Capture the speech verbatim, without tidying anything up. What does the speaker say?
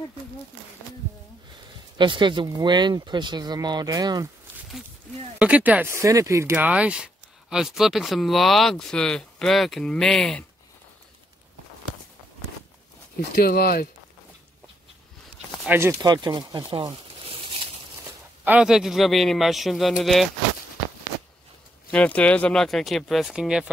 That's because the wind pushes them all down. Yeah. Look at that centipede, guys. I was flipping some logs for Burke, and man, he's still alive. I just poked him with my phone. I don't think there's gonna be any mushrooms under there. And if there is, I'm not gonna keep risking it.